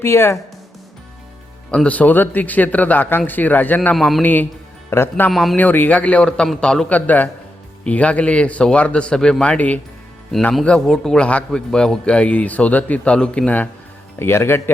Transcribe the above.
ಬಿಜೆಪಿಯ ಒಂದು ಸೌದತ್ತಿ ಕ್ಷೇತ್ರದ ಆಕಾಂಕ್ಷಿ ರಾಜಣ್ಣ ಮಾಮನಿ, ರತ್ನ ಮಾಮನಿ ಅವರು ಈಗಾಗಲೇ ಅವರು ತಮ್ಮ ತಾಲೂಕದ ಈಗಾಗಲೇ ಸೌಹಾರ್ದ ಸಭೆ ಮಾಡಿ ನಮ್ಗೆ ಓಟುಗಳು ಹಾಕ್ಬೇಕು. ಈ ಸೌದತ್ತಿ ತಾಲೂಕಿನ ಯರಗಟ್ಟೆ.